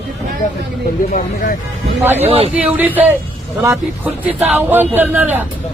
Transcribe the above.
माझी मागणी एवढीच आहे की खुर्चीचा अवमान करणाऱ्या.